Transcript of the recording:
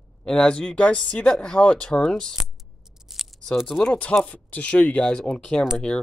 And as you guys see that, how it turns. So it's a little tough to show you guys on camera here.